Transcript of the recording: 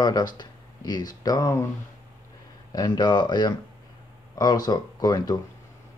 Stardust is down, and I am also going to